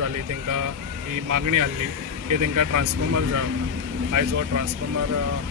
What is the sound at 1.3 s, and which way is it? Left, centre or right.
Speech, right.